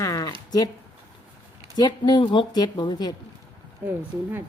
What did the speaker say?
57 7167 บ่แม่เพชร เออ 05